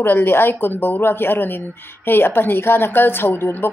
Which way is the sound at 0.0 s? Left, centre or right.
Left.